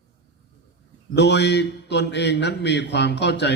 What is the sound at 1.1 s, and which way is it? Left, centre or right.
A man's voice, left.